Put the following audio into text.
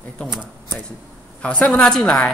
哎，动了吗？再一次。好，三个纳进来。